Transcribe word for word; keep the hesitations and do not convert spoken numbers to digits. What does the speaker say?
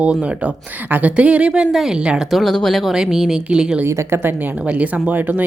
പോകുന്നു കേട്ടോ. അകത്ത് കയറിയപ്പോൾ എന്താ, എല്ലായിടത്തും ഉള്ളതുപോലെ കുറേ മീൻ, കിളികൾ, ഇതൊക്കെ തന്നെയാണ്. വലിയ സംഭവമായിട്ടൊന്നും.